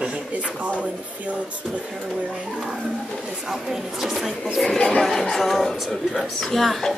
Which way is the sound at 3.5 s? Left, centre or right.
Centre.